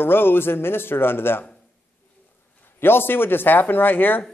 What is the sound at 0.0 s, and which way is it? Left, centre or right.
A man's voice, left.